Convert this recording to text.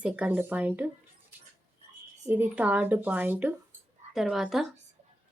Second point, ఇది third point. తర్వాత.